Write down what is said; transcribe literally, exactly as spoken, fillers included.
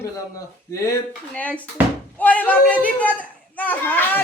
পেলাম না। দীপ। নেক্সট। ওরে বাপরে, দীপ। আহা।